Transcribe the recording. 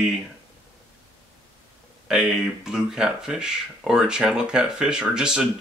A blue catfish or a channel catfish or just a